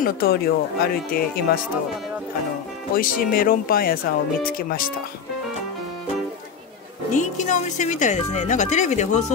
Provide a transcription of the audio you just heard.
の通りを歩いていますと、美味しいメロンパン屋さんを見つけました。人気のお店みたいですね。なんかテレビで放送